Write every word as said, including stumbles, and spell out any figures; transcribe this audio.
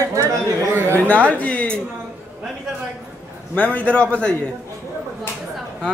मृणाल जी, ma'am इधर वापस आइए। हाँ।